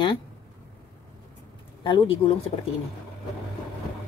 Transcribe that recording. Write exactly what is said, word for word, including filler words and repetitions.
Lalu digulung seperti ini.